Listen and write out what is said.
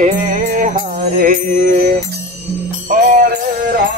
Hare Hare.